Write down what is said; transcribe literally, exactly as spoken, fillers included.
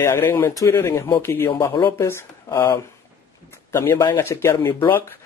Agréguenme en Twitter en Smokey-López. Uh, también vayan a chequear mi blog.